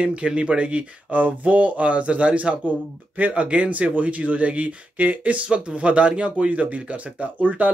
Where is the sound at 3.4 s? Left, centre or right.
Right.